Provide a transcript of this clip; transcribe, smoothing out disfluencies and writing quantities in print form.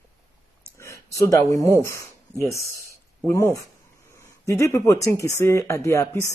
So that we move. Yes, we move. Did you people think say I dey happy?